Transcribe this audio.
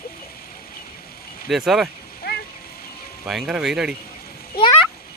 ദേ സാറേ, ഭയങ്കര വെയിലടി.